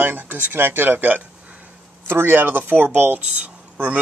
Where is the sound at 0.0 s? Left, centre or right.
Right.